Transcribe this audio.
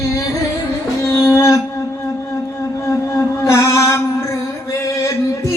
กรรมหรือเวรท